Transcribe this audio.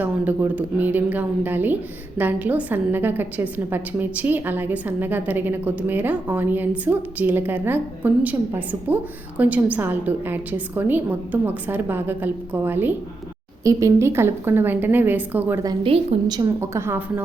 ఉండకూడదు, మీడియంగా ఉండాలి. దాంట్లో సన్నగా కట్ చేసిన పచ్చిమిర్చి, అలాగే సన్నగా తరిగిన కొత్తిమీర, ఆనియన్స్, జీలకర్ర, కొంచెం పసుపు, కొంచెం సాల్ట్ యాడ్ చేసుకొని మొత్తం ఒకసారి బాగా కలుపుకోవాలి. ఈ పిండి కలుపుకున్న వెంటనే వేసుకోకూడదండి. కొంచెం ఒక హాఫ్ అన్